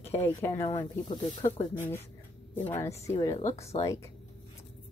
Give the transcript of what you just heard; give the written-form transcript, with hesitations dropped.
Cake. I know when people do cook with me, they want to see what it looks like.